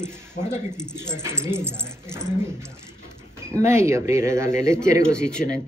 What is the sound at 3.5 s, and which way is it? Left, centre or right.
Speech, centre.